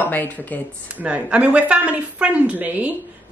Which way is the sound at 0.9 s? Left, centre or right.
Centre.